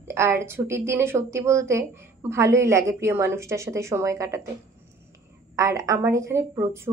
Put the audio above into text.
আর ছুটির দিনে সত্যি বলতে ভালোই লাগে প্রিয় মানুষটার সাথে সময় কাটাতে। আর আমার এখানে প্রচুর।